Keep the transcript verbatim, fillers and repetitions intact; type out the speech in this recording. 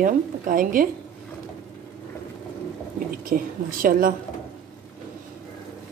हम पकाएंगे। ये देखिए माशाल्लाह।